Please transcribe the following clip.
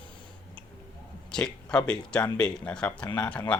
เช็คผ้าเบรกจานเบรกนะครับ ทั้งหน้าทั้งหลัง